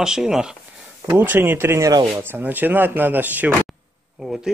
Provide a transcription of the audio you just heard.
Машинах лучше не тренироваться. Начинать надо с чего? Вот. И